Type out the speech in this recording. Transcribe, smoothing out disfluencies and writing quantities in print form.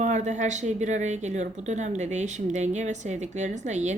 Her şey bir araya geliyor. Bu dönemde değişim, denge ve sevdiklerinizle yeni